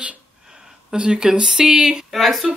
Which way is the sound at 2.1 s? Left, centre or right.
Centre.